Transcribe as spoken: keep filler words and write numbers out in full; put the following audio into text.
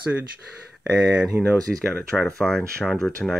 And he knows he's got to try to find Chandra tonight.